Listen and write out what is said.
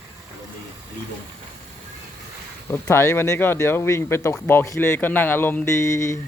อารมณ์ดีรีลง รถไถวันนี้ก็เดี๋ยววิ่งไปตกบ่อขี้เลก็นั่งอารมณ์ดี